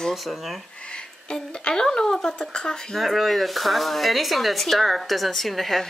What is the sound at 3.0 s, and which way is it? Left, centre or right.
Speech, centre.